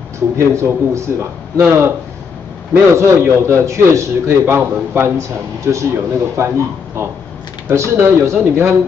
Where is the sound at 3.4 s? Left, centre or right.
Right.